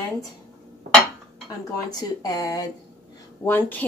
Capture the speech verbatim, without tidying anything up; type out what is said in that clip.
And I'm going to add one